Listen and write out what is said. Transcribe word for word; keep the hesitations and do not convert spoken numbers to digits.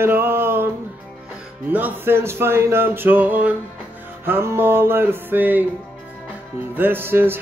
On. Nothing's fine, I'm torn. I'm all out of faith. This is.